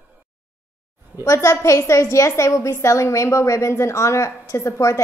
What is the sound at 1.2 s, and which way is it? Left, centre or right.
A woman's voice, left.